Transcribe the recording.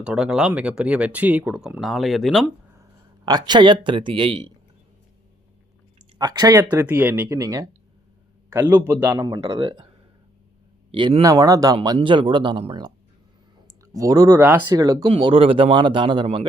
தொடங்கலாம். மிகப்பெரிய வெற்றியை கொடுக்கும். நாளைய தினம் அக்ஷய திருதியை. அக்ஷய திருதியை அன்னைக்கு நீங்கள் கல்லுப்பு தானம் பண்ணுறது, என்ன வேணால் தானம், மஞ்சள் கூட தானம் பண்ணலாம். ஒரு ஒரு ராசிகளுக்கும் ஒரு ஒரு விதமான தான தர்மங்கள்.